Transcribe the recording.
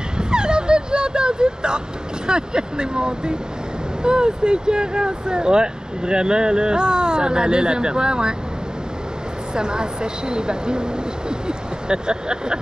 À la fin, j'ai entendu toc quand on est monté. Oh, c'est écœurant, ça. Ouais, vraiment, là, ça valait la peine. Fois, ouais. Ça m'a asséché les babines.